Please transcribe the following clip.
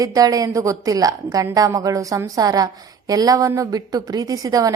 ಎಲ್ಲಿದ್ದಾಳೆ ಎಂದು ಗೊತ್ತಿಲ್ಲ. ಗಂಡ, ಮಗಳು, ಸಂಸಾರ ಎಲ್ಲವನ್ನೂ ಬಿಟ್ಟು ಪ್ರೀತಿಸಿದವನ.